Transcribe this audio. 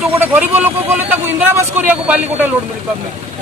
ଗୋଟେ ଗରିବ ଲୋକ ଗଲେ ତାକୁ ଇନ୍ଦିରାବାସ କରିବାକୁ ବାଲି ଗୋଟେ ଲୋଡ ମିଳିପାରୁନି।